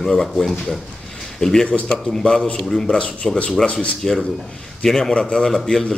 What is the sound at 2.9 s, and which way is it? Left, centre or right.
Speech, left.